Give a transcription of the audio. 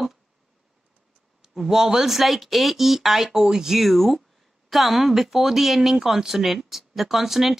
Vowels like A, E, I, O, U come before the ending consonant. The consonant